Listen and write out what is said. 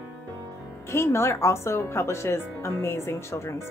Kane Miller also publishes amazing children's